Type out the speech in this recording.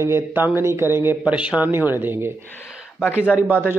तंग नहीं करेंगे, परेशान नहीं होने देंगे। बाकी ज़ाहिरी बात है, जो।